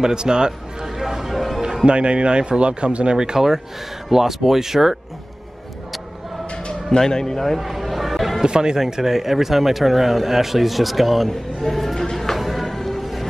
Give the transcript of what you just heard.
But it's not. $9.99 for Love Comes in Every Color. Lost Boys shirt. $9.99. The funny thing today, every time I turn around, Ashley's just gone.